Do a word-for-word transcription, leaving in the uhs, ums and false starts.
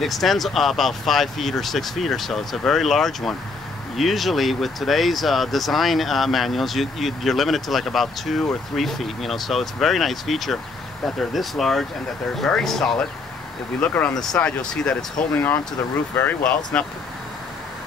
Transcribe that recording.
It extends uh, about five feet or six feet or so. It's a very large one. Usually with today's uh, design uh, manuals, you, you, you're limited to like about two or three feet, you know, so it's a very nice feature that they're this large and that they're very solid. If we look around the side, you'll see that it's holding on to the roof very well. It's not